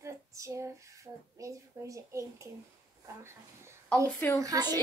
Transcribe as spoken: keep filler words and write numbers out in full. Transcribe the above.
Dat je voor, beter voor keuze één keer kan gaan. Alle filmpjes.